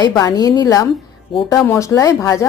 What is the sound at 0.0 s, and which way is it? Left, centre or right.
Speech, centre.